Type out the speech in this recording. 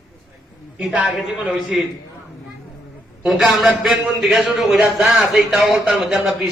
এটা আগে জীবন হয়েছিল। ওকে আমরা বেঙ্গুন দিকে শুরু কইরা যা আছে এটা তার মধ্যে আমরা।